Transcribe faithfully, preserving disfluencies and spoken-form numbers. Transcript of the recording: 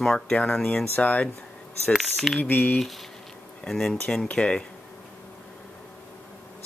Marked down on the inside. It says C V and then ten K.